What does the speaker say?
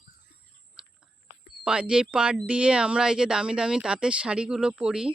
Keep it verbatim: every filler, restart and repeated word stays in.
যে পাট দিয়ে আমরা এই যে দামি দামি তাঁতের শাড়িগুলো পরি।